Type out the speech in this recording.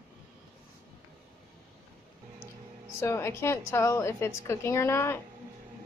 So I can't tell if it's cooking or not.